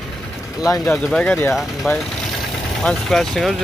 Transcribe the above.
Line जाजोब्बाय गारिया, ओमफ्राय मानसिफ्रा सिङाव।